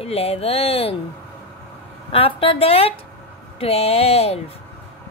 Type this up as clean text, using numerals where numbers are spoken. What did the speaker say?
11. After that, 12.